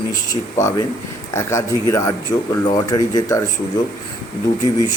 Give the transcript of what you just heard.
নিশ্চিত পাবেন। একাধিক রাজযোগ, লটারি জেতার সুযোগ, দুটি বিষয়।